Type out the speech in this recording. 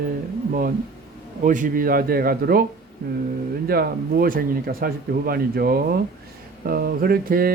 뭐 50이 다 돼 가도록 이제 무오생이니까 40대 후반이죠. 그렇게.